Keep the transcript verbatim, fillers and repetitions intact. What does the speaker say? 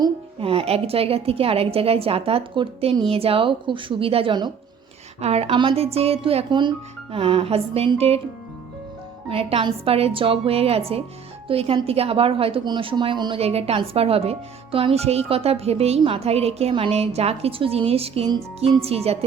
এক জায়গা থেকে আরেক জায়গায় যাতায়াত করতে নিয়ে যাওয়াও খুব সুবিধাজনক। আর আমাদের যেহেতু এখন হাজব্যান্ডের মানে ট্রান্সফারের জব হয়ে গেছে, তো এখান থেকে আবার হয়তো কোনো সময় অন্য জায়গায় ট্রান্সফার হবে, তো আমি সেই কথা ভেবেই মাথায় রেখে মানে যা কিছু জিনিস কিন কিনছি যাতে।